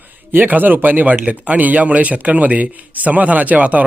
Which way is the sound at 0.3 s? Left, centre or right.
Right.